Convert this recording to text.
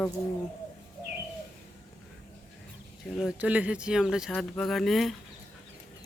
বাবু, চলো চলে এসেছি আমরা ছাদ বাগানে।